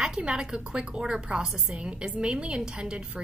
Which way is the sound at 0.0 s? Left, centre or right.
Centre.